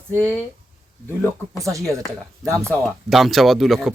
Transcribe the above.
আছে 2,85,000 টাকা দাম চাওয়া। দাম চাওয়া 2 লক্ষ।